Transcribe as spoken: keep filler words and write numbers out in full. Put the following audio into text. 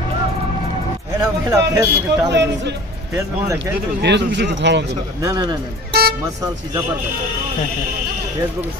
मेरा मेरा Facebook Facebook Facebook से खावन। ना ना ना ना, मसाल सी जबरदस्त फेसबुक।